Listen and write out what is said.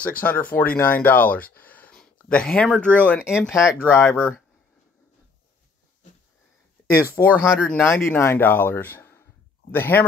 $649. The hammer drill and impact driver is $499. The hammer